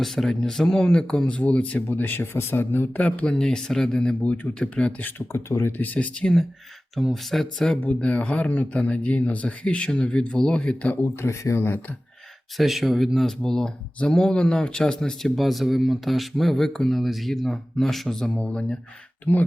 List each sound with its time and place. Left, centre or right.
0.0 s speech: centre
1.9 s speech: left
5.3 s speech: left
5.7 s speech: left
6.9 s speech: centre
7.8 s speech: centre
10.9 s speech: left
12.5 s speech: centre
18.3 s speech: centre